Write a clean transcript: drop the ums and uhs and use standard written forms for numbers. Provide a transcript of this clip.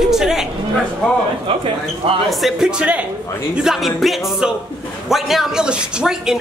Picture that. That's hard. Okay. I said, picture that. You got me bent, so right now I'm illustrating.